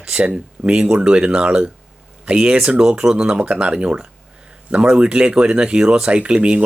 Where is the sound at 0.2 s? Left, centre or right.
Right.